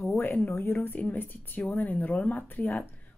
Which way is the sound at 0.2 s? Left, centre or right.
Left.